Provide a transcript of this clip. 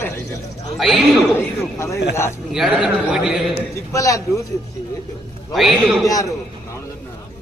5. ఏడున్నర ఒకటి లేదు. 5.